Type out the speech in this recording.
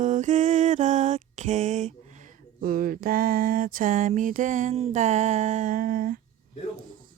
그렇게 울다 잠이 든다.